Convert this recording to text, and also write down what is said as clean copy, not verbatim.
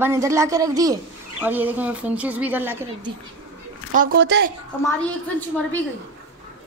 इधर ला के रख दिए और ये देखें फिंचेस भी इधर ला के रख दी। आपको पता है हमारी एक फिंच मर भी गई।